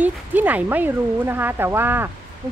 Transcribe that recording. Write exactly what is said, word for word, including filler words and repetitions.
ที่ไหนไม่รู้นะคะ แต่ว่า